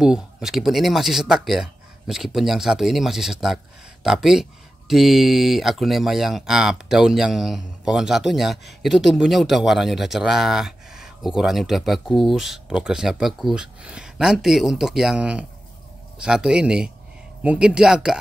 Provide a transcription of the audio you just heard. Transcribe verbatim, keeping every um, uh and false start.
Meskipun ini masih stuck ya, meskipun yang satu ini masih stuck, tapi di aglonema yang up, daun yang pohon satunya itu tumbuhnya udah, warnanya udah cerah, ukurannya udah bagus, progresnya bagus. Nanti untuk yang satu ini mungkin dia agak.